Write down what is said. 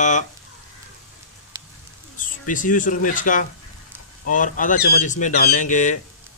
पिसी हुई सुरख मिर्च का और आधा चम्मच इसमें डालेंगे।